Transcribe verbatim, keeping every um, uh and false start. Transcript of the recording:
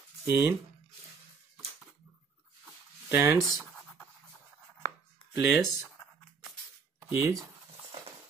In tens place is.